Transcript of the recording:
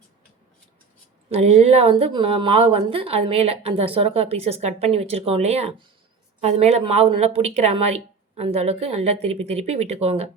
நல்லா வந்து மாவு வந்து அது மேலே அந்த சொரக்காய் பீசஸ் கட் பண்ணி வச்சுருக்கோம் இல்லையா, அது மேலே மாவு நல்லா பிடிக்கிற மாதிரி அந்த அளவுக்கு நல்லா திருப்பி திருப்பி விட்டுக்கோங்க.